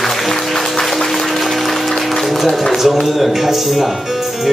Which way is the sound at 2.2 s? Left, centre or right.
Centre.